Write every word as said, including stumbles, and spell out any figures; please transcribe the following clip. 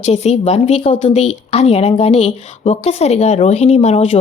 చేసి one week అవుతుంది అని అనగానే ఒక్కసారిగా రోహిణి మనోజ్.